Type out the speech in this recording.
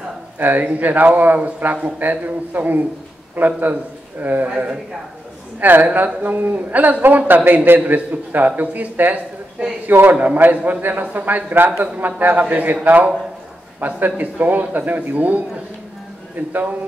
Em geral, os Phragmipedium são plantas... Elas vão também dentro desse substrato. Eu fiz testes, funciona, mas vamos dizer, elas são mais gratas numa terra vegetal bastante solta, né, de humus. Então,